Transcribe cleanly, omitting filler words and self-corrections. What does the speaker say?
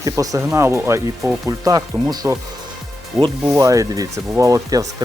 По сигналу, а і по пультах, тому що от буває, дивіться, бувало таке.